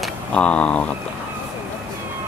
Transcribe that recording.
ああ、分かった。